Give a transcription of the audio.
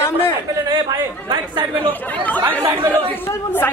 सामने। भाई bike side में लो, बाइक साइड में लो।